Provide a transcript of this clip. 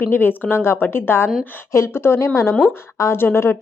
పిండి వేసుకున్నాం కాబట్టి దాని హెల్ప్తోనే మనము ఆ జొన్న రొట్టె.